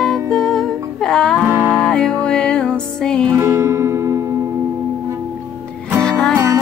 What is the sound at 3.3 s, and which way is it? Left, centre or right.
Music, right.